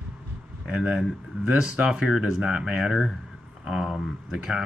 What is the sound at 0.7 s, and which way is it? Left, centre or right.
Speech, right.